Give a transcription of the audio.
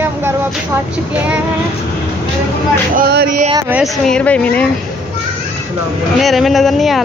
हम घर वापस आ चुके हैं और ये हमें समीर भाई मिले, मेरे में नज़र नहीं आ।